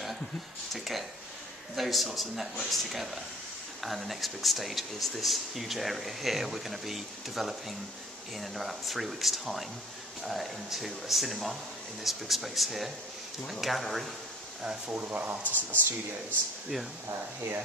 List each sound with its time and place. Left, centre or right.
0.7 s speech: centre
14.9 s speech: right
15.4 s speech: left